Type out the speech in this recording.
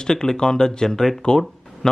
Just click on the generate code.